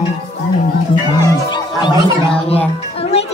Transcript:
Way too young, yeah.